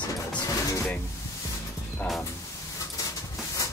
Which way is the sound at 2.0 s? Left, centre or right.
Centre.